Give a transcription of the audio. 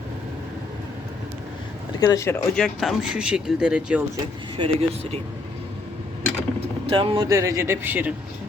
Arkadaşlar, ocak tam şu şekilde derece olacak. Şöyle göstereyim. Tam bu derecede pişirin.